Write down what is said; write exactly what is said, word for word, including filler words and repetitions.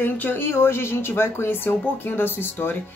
E hoje a gente vai conhecer um pouquinho da sua história.